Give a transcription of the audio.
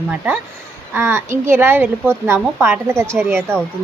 అనమాట. ఇంక ఇలా వెళ్ళిపోతున్నాము. పాటల కచేరీ అయితే అవుతుంది.